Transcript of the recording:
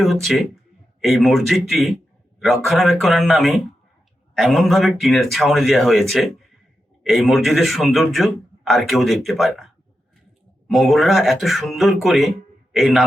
হচ্ছে এই মসজিদটি রক্ষণাবেক্ষণের নামে এমনভাবে টিনের ছাউনি দেওয়া হয়েছে, এই মসজিদের সৌন্দর্য আর কেউ দেখতে পায় না। মোগলরা এত সুন্দর করে এই।